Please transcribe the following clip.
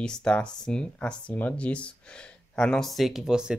Está assim acima disso. A não ser que você